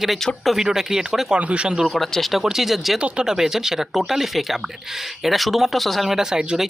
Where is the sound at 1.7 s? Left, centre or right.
Centre.